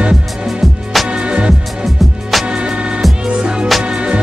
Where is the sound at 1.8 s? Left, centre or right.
Centre.